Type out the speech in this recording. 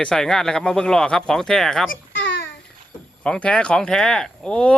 ใส่งานแล้วครับมาเบิ่งล้อครับของแท้ครับ ของแท้ของแท้ โอ้